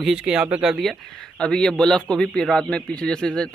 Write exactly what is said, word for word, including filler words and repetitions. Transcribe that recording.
खींच के यहाँ पे कर दिया। अभी ये बल्ब को भी रात में पीछे जैसे।